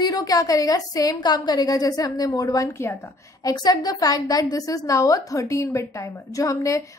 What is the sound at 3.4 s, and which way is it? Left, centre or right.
A woman's voice, left.